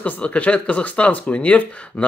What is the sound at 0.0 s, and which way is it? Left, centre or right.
Speech, left.